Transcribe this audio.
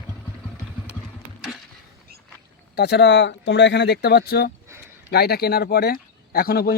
তাছাড়া তোমরা এখানে দেখতে পাচ্ছ গাড়িটা কেনার পরে এখনও পর্যন্ত।